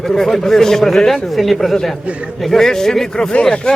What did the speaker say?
Сильний президент, сильний президент. Ближче мікрофон.